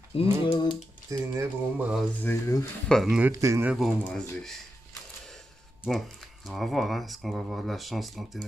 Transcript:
Ténèbres embrasées, le fameux ténèbres embrasées. Bon, on va voir, hein, est-ce qu'on va avoir de la chance dans Ténèbres.